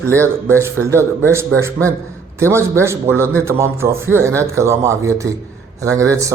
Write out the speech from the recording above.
Player, best fielder, best batsman તેમજ best બોલરની તમામ ટ્રોફીઓ એનાયત કરવામાં આવી હતી. રંગરેજ.